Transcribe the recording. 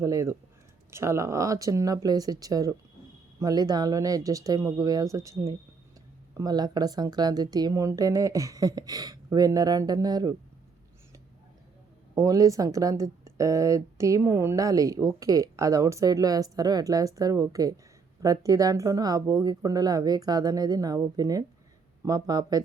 ఇవ్వలేదు. చాలా చిన్న ప్లేస్ ఇచ్చారు. మళ్ళీ దానిలోనే అడ్జస్ట్ అయ్యి ముగ్గు వేయాల్సి వచ్చింది. మళ్ళీ అక్కడ సంక్రాంతి థీమ్ ఉంటేనే విన్నర్ అంటున్నారు. ఓన్లీ సంక్రాంతి థీమ్ ఉండాలి, ఓకే. అది అవుట్ సైడ్లో వేస్తారు, ఎట్లా వేస్తారు, ఓకే. ప్రతి దాంట్లోనూ ఆ భోగి కుండలు అవే కాదనేది నా ఒపీనియన్. మా పాప అయితే.